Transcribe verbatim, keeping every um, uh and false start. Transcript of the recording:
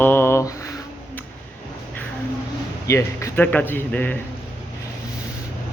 어, 예, 그때까지 네.